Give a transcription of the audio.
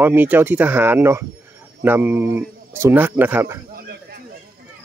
มีเจ้าที่ทหารเนาะ นำสุนัขนะครับ